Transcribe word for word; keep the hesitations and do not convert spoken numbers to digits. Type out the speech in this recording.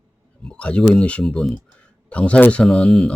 뭐 가지고 있으신 분, 당사에서는.